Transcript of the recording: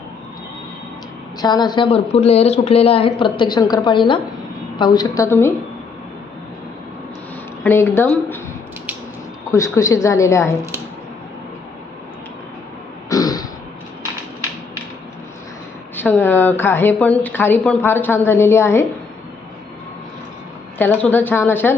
छान अशा भरपूर लेअर सुटलेल्या आहेत प्रत्येक शंकरपाळीला, पाहू शकता तुम्ही, आणि एकदम खुशखुशीत झालेल्या आहेत. हे पण खारी पण फार छान झालेली आहे, त्यालासुद्धा छान अशा.